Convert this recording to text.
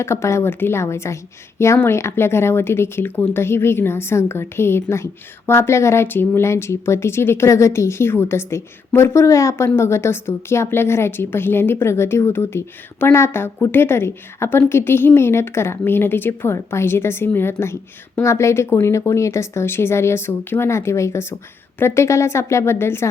कपाळावरती लावायचा आहे. यामुळे आपल्या घरावरती देखील कोणतंही विघ्न संकट हे येत नाही व आपल्या घराची, मुलांची, पतीची देखील प्रगती ही होत असते. भरपूर वेळा आपण बघत असतो की आपल्या घराची पहिल्यांदा प्रगती होत होती, पण आता कुठेतरी आपण कितीही मेहनत करा, मेहनतीचे फळ पाहिजे तसे मिळत नाही. मग आपल्या इथे कोणी ना कोणी येत असतं, शेजारी असो किंवा नातेवाईक असो, प्रत्येकालाच आपल्याबद्दल.